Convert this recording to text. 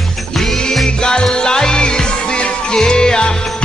Legalize it, yeah.